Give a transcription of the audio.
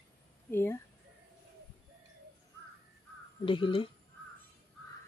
এয়া দেখিলে।